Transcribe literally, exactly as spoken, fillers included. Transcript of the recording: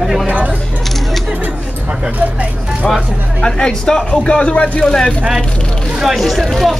Anyone else? Okay. All right, and Ed, start. Oh, guys, all right to your left. And guys, just at the bottom.